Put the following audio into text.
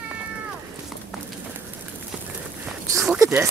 Just look at this.